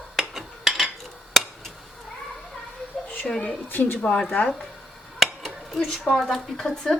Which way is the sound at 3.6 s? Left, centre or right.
Left.